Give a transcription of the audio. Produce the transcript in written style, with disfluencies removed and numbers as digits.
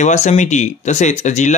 सेवा समिती तसेच जिल्हा.